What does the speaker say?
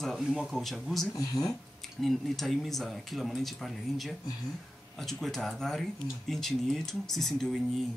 Ni mwaka wa uchaguzi. Nitahimiza kila mwananchi pale nje achukue tahadhari. Nchi ni yetu, sisi ndio wenye.